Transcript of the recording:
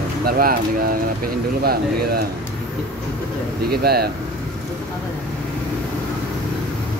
Bentar Bang, tinggal ngerapiin dulu Bang, dikit Bang. Dikit Bang.